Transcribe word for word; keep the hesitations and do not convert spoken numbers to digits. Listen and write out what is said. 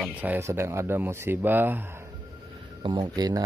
Saya sedang ada musibah, kemungkinan.